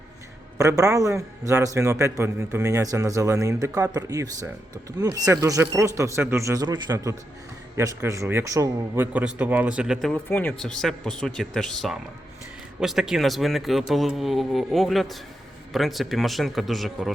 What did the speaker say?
Прибрали, зараз він опять поміняється на зелений індикатор і все. Тобто, ну, все дуже просто, все дуже зручно. Тут, я ж кажу, якщо ви користувалися для телефонів, це все по суті те ж саме. Ось такий у нас виник огляд. В принципі, машинка дуже хороша.